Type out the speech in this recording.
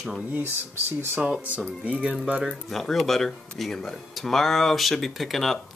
Yeast, some sea salt, some vegan butter. Not real butter, vegan butter. Tomorrow should be picking up.